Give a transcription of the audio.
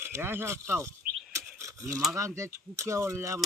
వేసేస్తావు నీ మగాన్ని తెచ్చి కుక్కేవాళ్ళే.